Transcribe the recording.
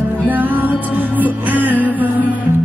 Not forever.